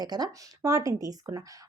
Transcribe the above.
కదా, వాటిని తీసుకున్నా.